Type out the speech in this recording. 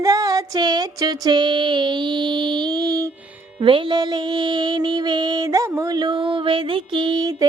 చేర్చు చేయి. వెలలేని వేదములు వెదికి.